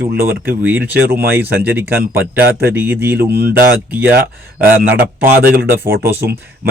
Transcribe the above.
ഉള്ളവർക്ക് വീൽ ചെയറുമായി സഞ്ചരിക്കാൻ പറ്റാത്ത രീതിയിലുണ്ടാക്കിയ നടപ്പാതകളുടെ ഫോട്ടോസും.